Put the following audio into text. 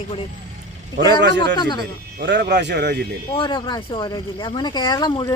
കൂടി. ഓരോ പ്രാവശ്യം ഓരോ ജില്ലയിൽ, ഓരോ പ്രാവശ്യം ഓരോ ജില്ലയിൽ. ഓരോ പ്രാവശ്യം ഓരോ ജില്ല. അങ്ങനെ കേരളം മുഴുവൻ.